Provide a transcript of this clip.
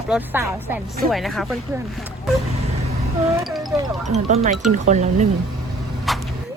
รถสาวแสนสวยนะคะเพื่อนๆ ต้นไม้กินคนแล้วหนึ่ง